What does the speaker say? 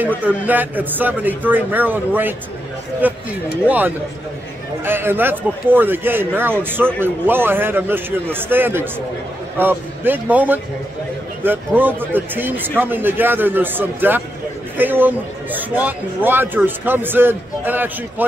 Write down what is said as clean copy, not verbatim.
With their net at 73, Maryland ranked 51, and that's before the game. Maryland certainly well ahead of Michigan in the standings. A big moment that proved that the team's coming together and there's some depth. Calum Swanton Rogers comes in and actually plays.